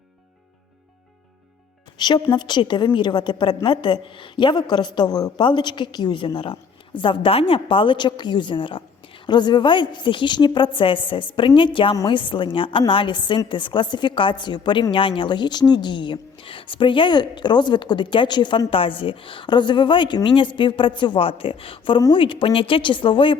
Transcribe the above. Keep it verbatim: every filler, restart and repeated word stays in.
Щоб навчити вимірювати предмети, я використовую палички К'юзінера. Завдання паличок К'юзінера. Розвивають психічні процеси, сприйняття, мислення, аналіз, синтез, класифікацію, порівняння, логічні дії. Сприяють розвитку дитячої фантазії, розвивають уміння співпрацювати, формують поняття числової.